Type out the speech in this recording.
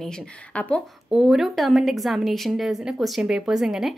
അപ്പോൾ ഓരോ term and എക്സാമിനേഷന്റെ question papers ഇങ്ങനെ.